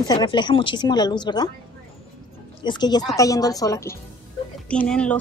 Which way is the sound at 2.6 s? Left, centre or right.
Centre.